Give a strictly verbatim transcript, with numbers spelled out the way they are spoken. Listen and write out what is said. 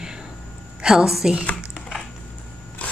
Healthy.